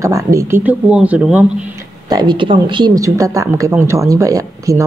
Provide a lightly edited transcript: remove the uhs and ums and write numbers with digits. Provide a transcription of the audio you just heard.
Các bạn để kích thước vuông rồi đúng không? Tại vì cái vòng khi mà chúng ta tạo một cái vòng tròn như vậy thì nó.